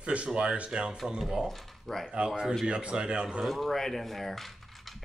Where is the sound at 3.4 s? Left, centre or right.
Centre.